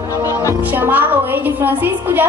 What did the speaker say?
Chamá-lo-ei de Francisco de